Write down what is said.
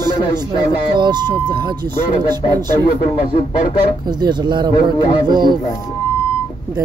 That's why the cost of the Hajj is so expensive, because there's a lot of work involved.